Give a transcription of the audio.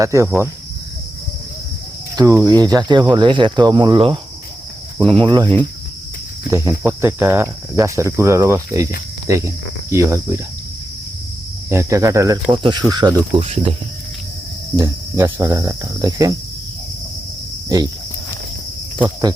জাতীয় ফল। তো এই জাতীয় ফলের এত মূল্য, কোনো মূল্যহীন। দেখেন প্রত্যেকটা গাছের কুড়ার অবস্থা, এই যে দেখেন কি হয় কইরা। একটা কাঁঠালের কত সুস্বাদু কুশ দেখেন, দেন গাছ পাকা কাঁঠাল দেখেন, এই প্রত্যেক।